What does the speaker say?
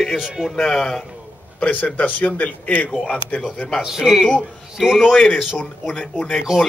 Es una presentación del ego ante los demás. Pero tú no eres un ególatra.